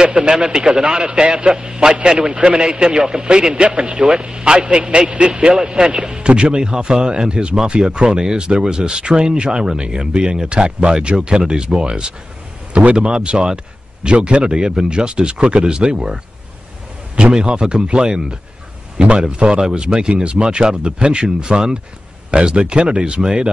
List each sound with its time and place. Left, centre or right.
0.0 s speech: right
14.0 s speech: right
17.5 s speech: right
18.9 s speech: right
23.2 s speech: right